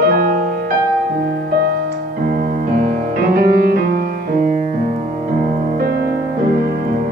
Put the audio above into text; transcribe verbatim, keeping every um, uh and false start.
(no speech)